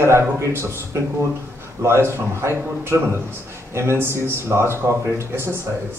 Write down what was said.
Advocates of Supreme Court, lawyers from High Court tribunals, MNCs, large corporate SSIs,